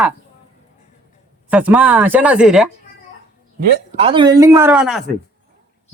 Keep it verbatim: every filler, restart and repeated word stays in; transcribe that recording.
ચશ્મા શેના છે રે? આ તો વેલ્ડિંગ મારવાના છે.